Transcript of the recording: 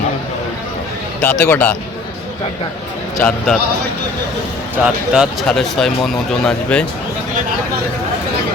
দাঁতে কটা? চার দাঁত। চার দাঁত, 6.5 মণ ওজন আসবে।